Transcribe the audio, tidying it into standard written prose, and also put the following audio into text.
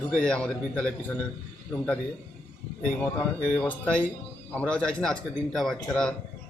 ঢুকে যায় আমাদের বিদ্যালয়ের পিছনের রুমটা দিয়ে। এই অবস্থায় আমরাও চাইছি না আজকের দিনটা বাচ্চারা।